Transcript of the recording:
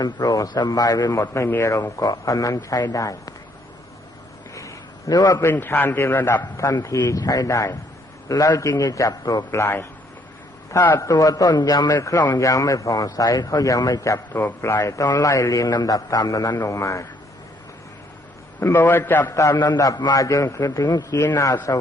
มันโปร่งสบายไปหมดไม่มีอารมณ์เกาะอันนั้นใช้ได้ หรือว่าเป็นฌานเต็มระดับทันทีใช้ได้ แล้วจึงจะจับตัวปลาย ถ้าตัวต้นยังไม่คล่องยังไม่ผ่องใสเขายังไม่จับตัวปลายต้องไล่เรียงลำดับตามนั้นลงมา มันบอกว่าจับตามลำดับมาจนถึงขีณาส